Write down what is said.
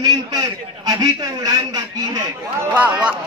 जमीन पर अभी तो उड़ान बाकी है.